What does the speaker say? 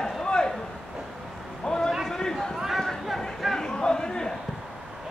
Давай! Давай, давай,.